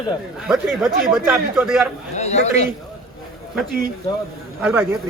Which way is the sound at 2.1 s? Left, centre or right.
Left.